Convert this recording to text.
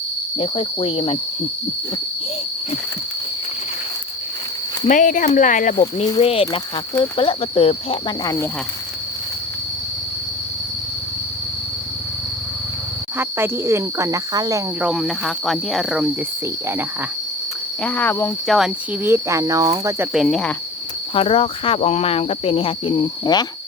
เดี๋ยวค่อยคุยมัน ไม่ทำลายระบบนิเวศนะคะ คือเปลอะประเตอแพะมันอันเนี่ยค่ะ พัดไปที่อื่นก่อนนะคะ แรงลมนะคะ ก่อนที่อารมณ์จะเสียนะคะ เนี่ยค่ะ วงจรชีวิตอ่ะน้องก็จะเป็นเนี่ยค่ะ พอลอกคราบออกมามันก็เป็นนี่ค่ะเป็นเห็นไหม